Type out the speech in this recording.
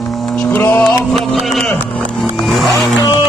Çukurova Offroad Kulübü.